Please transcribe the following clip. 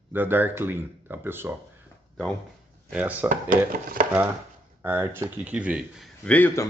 Da Darklein, tá, pessoal? Então, essa é a arte aqui que veio. Veio também.